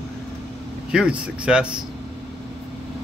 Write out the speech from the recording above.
Huge success.